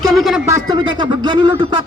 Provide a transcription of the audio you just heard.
আমি কেন বাস্তবে দেখাবো। জ্ঞানী লোক।